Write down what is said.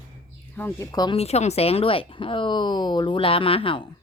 ห้องเก็บของมีช่องแสงด้วย โอ้หรูหราหมาเห่า